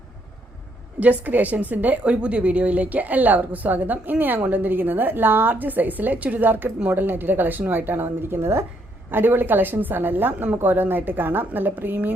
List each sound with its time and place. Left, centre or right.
0.9 s a woman's voice: right
9.1 s a woman's voice: right